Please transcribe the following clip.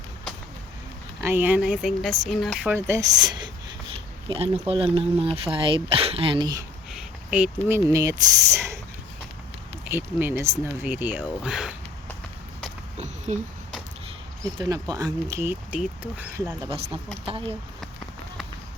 Ayan, I think that's enough for this. I-ano ko lang ng mga 5, ayan eh, 8 minutes. 8 minutes na video. Ito na po ang gate dito. Lalabas na po tayo.